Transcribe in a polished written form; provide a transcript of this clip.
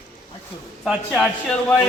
700 800 रुपये.